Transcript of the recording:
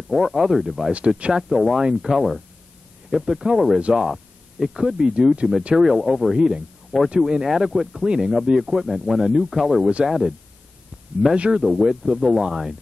Or other device to check the line color. If the color is off, it could be due to material overheating or to inadequate cleaning of the equipment when a new color was added. Measure the width of the line.